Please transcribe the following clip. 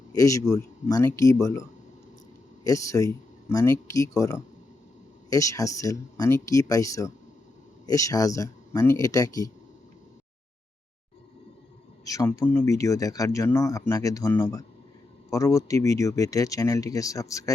এশগুল মানে কি বলো। এসই মানে কি করো। এস হাসেল মানে কি পাইছো। এস হাজা মানে এটা কি। সম্পূর্ণ ভিডিও দেখার জন্য আপনাকে ধন্যবাদ। পরবর্তী ভিডিও পেতে চ্যানেলটিকে সাবস্ক্রাইব।